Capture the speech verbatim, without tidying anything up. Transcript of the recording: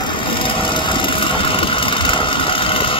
(no speech)